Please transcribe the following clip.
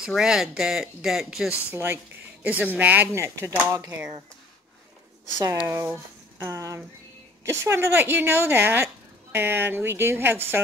Thread that just like is a magnet to dog hair. So just wanted to let you know that. And we do have some.